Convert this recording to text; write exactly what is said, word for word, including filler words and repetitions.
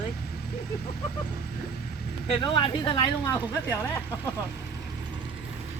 เห็นเมื่อวานพี่สไลด์ลงมาผมก็เสียวแล้ว